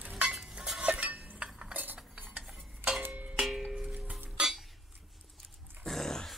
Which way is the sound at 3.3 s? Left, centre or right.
Centre.